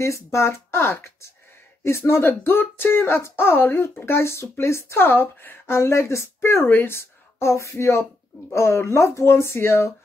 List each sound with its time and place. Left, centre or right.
0.0 s speech: left